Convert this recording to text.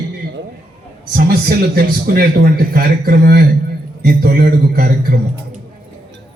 సమస్యలు తెలుసుకునేటువంటి కార్యక్రమమే ఈ తొలి అడుగు కార్యక్రమం.